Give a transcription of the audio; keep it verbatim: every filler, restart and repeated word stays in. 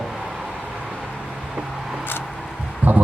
พระ